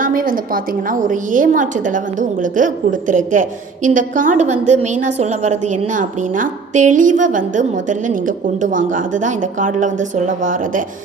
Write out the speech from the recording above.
எல்லாமே வந்து பார்த்திங்கன்னா ஒரு ஏமாற்றுதலை வந்து உங்களுக்கு கொடுத்துருக்கு. இந்த கார்டு வந்து மெயினாக சொல்ல வர்றது என்ன அப்படின்னா, தெளிவை வந்து முதல்ல நீங்கள் கொண்டு வாங்க. அதுதான் இந்த கார்டில் வந்து சொல்ல வர்றது.